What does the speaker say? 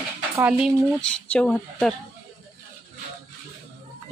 काली मूछ 74।